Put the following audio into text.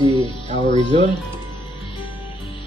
Our result.